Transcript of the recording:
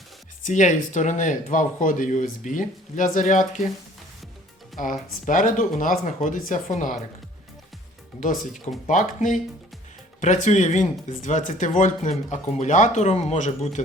З цієї сторони два входи USB для зарядки, а спереду у нас знаходиться фонарик. Досить компактний. Працює він з 20-вольтним акумулятором, може бути.